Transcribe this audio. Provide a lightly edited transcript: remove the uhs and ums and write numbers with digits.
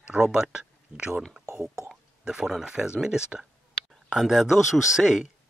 Robert John Ouko, the Foreign Affairs Minister. And there are those who say